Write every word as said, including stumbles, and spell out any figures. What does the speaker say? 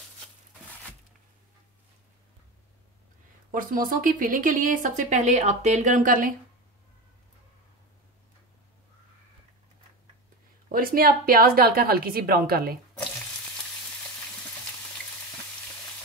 और समोसों की फिलिंग के लिए सबसे पहले आप तेल गरम कर लें और इसमें आप प्याज डालकर हल्की सी ब्राउन कर लें।